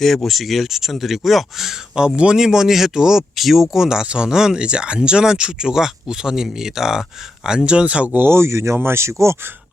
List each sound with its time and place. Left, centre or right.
0.0 s speech: centre
2.0 s speech: right
8.1 s speech: right